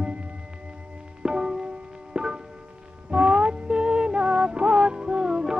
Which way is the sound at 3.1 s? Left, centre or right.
Right.